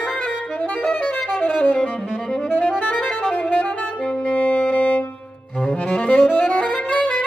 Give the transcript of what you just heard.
(no speech)